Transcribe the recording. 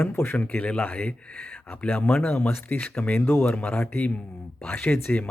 पोषण केलेलं आहे. आपल्या मन, मस्तिष्क, मेंदूवर मराठी भाषेचे.